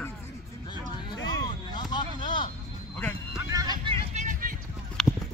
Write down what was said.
You're not locking up. Okay.